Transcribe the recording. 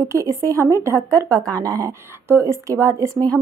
क्योंकि इसे हमें ढककर पकाना है। तो इसके बाद इसमें हम